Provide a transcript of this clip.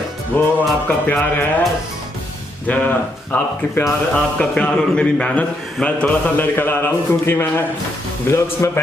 वो आपका प्यार है, आपका प्यार और मेरी मेहनत। मैं थोड़ा सा लड़खड़ा रहा हूँ क्योंकि मैं ब्लॉग्स में।